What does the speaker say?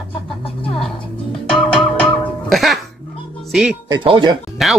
See? I told you. Now.